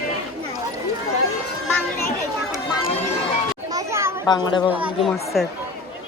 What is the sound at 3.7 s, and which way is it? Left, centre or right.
Children playing, centre.